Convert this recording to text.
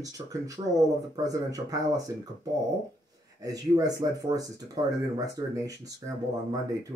Took control of the presidential palace in Kabul as U.S.-led forces departed and Western nations scrambled on Monday to